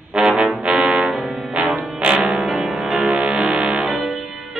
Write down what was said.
(no speech)